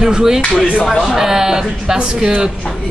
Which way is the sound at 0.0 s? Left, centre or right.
Centre.